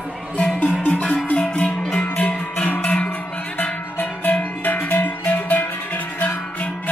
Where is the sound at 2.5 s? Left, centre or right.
Left.